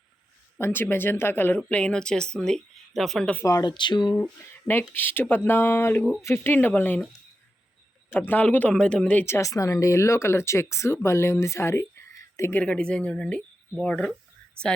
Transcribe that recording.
మంచి magenta colour, plain వచ్చేస్తుంది. Rough and tough వాడచ్చు. నెక్స్ట్ 14, 1599, 1499 ఇచ్చేస్తున్నానండి. Yellow colour checks, భలే ఉంది శారీ. దగ్గరగా డిజైన్ చూడండి, బార్డర్. శారీ.